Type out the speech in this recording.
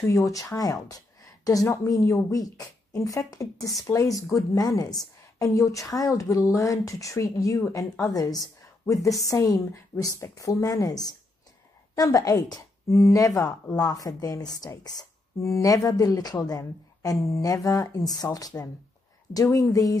To your child does not mean you're weak. In fact, it displays good manners, and your child will learn to treat you and others with the same respectful manners. Number 8, never laugh at their mistakes. Never belittle them and never insult them. Doing these